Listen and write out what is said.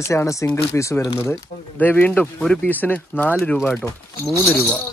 ആണ് single piece വരുന്നത്. ഇതേ വീണ്ടും ഒരു പീസിന് 4 രൂപ കേട്ടോ, 3 രൂപ.